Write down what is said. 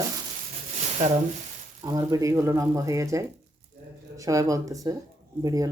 কারণ আমার ভিডিওগুলো লম্বা হয়ে যায়, সবাই বলতেছে ভিডিও।